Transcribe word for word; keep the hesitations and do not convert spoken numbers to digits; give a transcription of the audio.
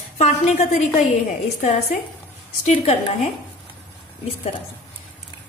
फांटने का तरीका ये है, इस तरह से स्टिर करना है, इस तरह से।